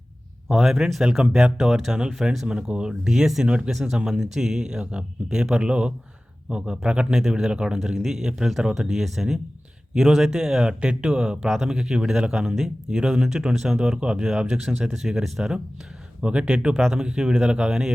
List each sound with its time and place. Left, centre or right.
0.4 s speech: centre
3.7 s speech: centre
3.9 s speech: centre
11.4 s speech: centre
11.7 s speech: centre
14.7 s speech: centre
16.2 s speech: centre